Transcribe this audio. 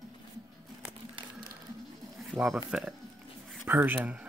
Wobbuffet, Persian.